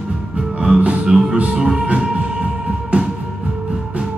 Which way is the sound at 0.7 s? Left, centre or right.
Right.